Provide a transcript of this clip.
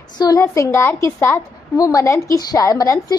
16 सिंगार के साथ वो मनंत से।